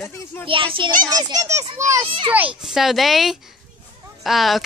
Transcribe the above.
Yeah, she did not get this water straight. So they,